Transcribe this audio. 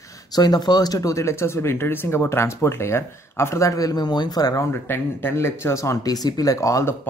So in the first 2-3 lectures, we'll be introducing about transport layer. After that, we'll be moving for around 10 lectures on TCP, like all the